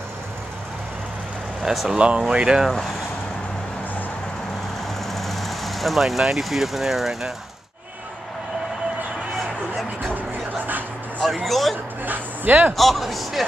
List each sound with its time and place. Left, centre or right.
1.6 s a man's voice: centre
2.0 s speech: centre
5.0 s speech: centre
9.4 s music: centre
11.4 s a man's voice: centre
12.0 s speech: right
12.7 s a man's voice: centre